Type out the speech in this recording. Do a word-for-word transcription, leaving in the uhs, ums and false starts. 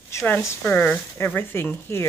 Transfer everything here.